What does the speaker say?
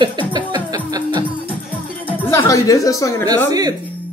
Is that how you dance that song in the club? That's it.